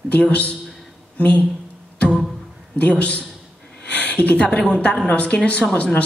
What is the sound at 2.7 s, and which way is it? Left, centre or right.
Speech, left.